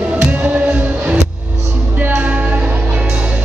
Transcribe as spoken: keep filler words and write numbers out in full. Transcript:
Girl, she died.